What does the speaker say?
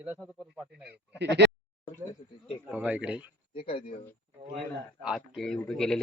बघा इकडे आत केळी उभी केलेली.